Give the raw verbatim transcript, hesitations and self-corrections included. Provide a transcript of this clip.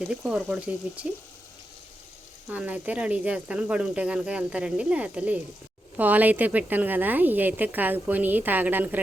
ఇది కూర కూడా చూపించి అన్న అయితే రెడీ చేస్తాను. బడి ఉంటే కనుక వెళ్తారండి, లేకపోతే లేదు. పాలు అయితే పెట్టాను కదా, ఇవి అయితే కాగిపోయి తాగడానికి.